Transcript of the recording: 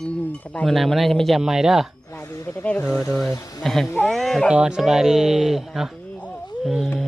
สบาย มื้อหน้ามื้อหน้าจะมาเยี่ยมใหม่เด้อ สบายดีไปได้ไหมลูก โดยโดย สบายดีเด้อ ไปก่อนสบายดีเนาะ สบายดีลูก